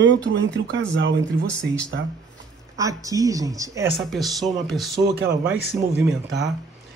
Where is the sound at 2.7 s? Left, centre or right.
Centre.